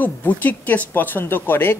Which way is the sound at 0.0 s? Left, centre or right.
Left.